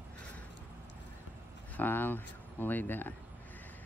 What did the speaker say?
Finally done.